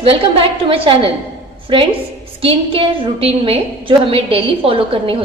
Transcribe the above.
Welcome back to my channel. Friends, skin care routine में जो हमें डेली follow करने